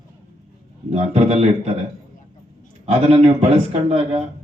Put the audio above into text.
ಹತ್ರದಲ್ಲೇ ಇರ್ತಾರೆ. ಅದನ್ನು ನೀವು ಬಳಸ್ಕೊಂಡಾಗ.